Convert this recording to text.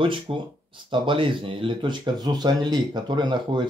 Точку 100 болезней или точка Цзусаньли, которая находится